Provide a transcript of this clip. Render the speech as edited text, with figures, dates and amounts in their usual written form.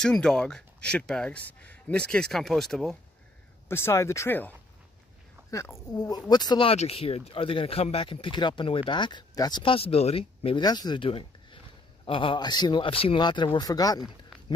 Assume dog shitbags, in this case compostable, beside the trail. Now, what's the logic here? Are they going to come back and pick it up on the way back? That's a possibility. Maybe that's what they're doing. I've seen a lot that were forgotten.